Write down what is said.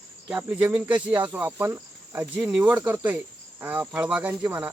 की आपली जमीन कशी असो, आपण जी निवड करतोय फळबागांची म्हणा.